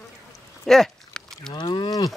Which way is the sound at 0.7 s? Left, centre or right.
Centre.